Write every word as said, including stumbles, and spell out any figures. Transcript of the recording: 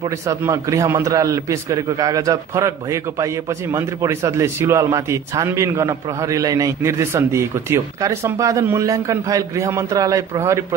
परिषदमा गृह मन्त्रालयले पेश गरेको कागजात फरक भएको पाइएपछि मन्त्री परिषदले सिलवालमाथि छानबिन गर्न प्रहरीलाई नै निर्देशन दिएको थियो। कार्य सम्पादन मूल्याङ्कन फाइल गृह मन्त्रालय प्रहरी।